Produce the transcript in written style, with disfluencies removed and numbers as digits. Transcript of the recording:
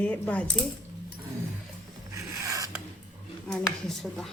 हे भाजी आणि हे सुद्धा.